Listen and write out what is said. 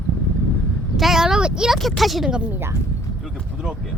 자, 여러분 이렇게 타시는 겁니다. 이렇게 부드럽게.